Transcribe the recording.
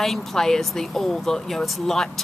Gameplay is you know, it's light.